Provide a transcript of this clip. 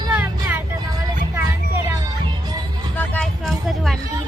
കേട്ടോ നമ്മളിത് കാണിച്ചു തരാൻ പോകുന്നത്. നമുക്കൊരു വണ്ടിയിൽ.